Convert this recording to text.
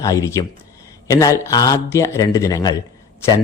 ആയിരിക്കും. എന്നാൽ ആദ്യ 2 ദിനങ്ങൾ.